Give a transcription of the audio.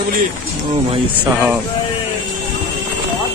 ओ भाई साहब।